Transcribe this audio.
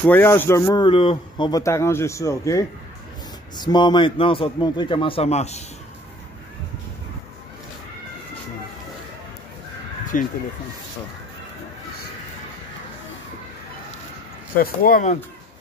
Voyage de mur, là, on va t'arranger ça, OK? Small maintenance, on va te montrer comment ça marche. Tiens le téléphone. Fait froid, man.